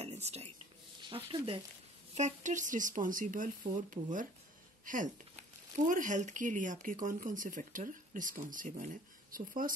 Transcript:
Balanced diet. After that, factors responsible for poor health. Poor health के लिए आपके कौन कौन से फैक्टर रिस्पॉन्सिबल हैं? So first.